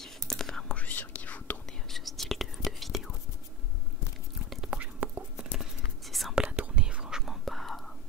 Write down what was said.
Vraiment, je suis sûre qu'il faut tourner ce style de vidéo. Honnêtement, j'aime beaucoup. C'est simple à tourner, franchement, bah.